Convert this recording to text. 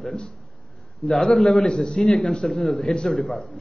The other level is the senior consultants of the heads of departments.